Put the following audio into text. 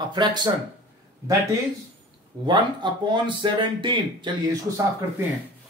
A fraction that is 1/17। चलिए इसको साफ करते हैं।